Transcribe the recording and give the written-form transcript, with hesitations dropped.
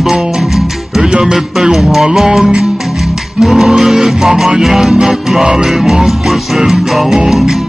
Ella me pegó un jalón. No lo dejes pa' mañana, clavemos pues el cajón.